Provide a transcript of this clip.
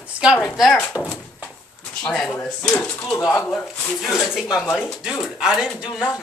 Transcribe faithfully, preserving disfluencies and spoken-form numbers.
Scott right there. I'll handle this. Dude, it's cool, dog. What? Dude, I take my money? Dude, I didn't do nothing.